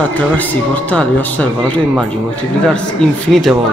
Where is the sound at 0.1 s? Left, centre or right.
Centre.